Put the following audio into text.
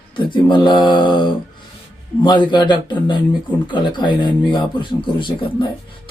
तर ती मला, माझं काय डॉक्टर नाही, मी कोण काय काय नाही, मी ऑपरेशन करू शकत नाही.